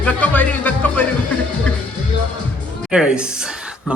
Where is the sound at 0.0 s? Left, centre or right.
Centre.